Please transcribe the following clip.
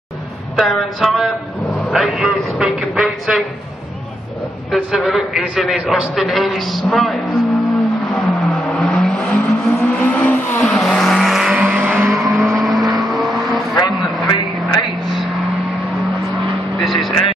Darren Tyre, 8 years he's been competing. Let's have a look, he's in his Austin Healey Sprite. 138. This is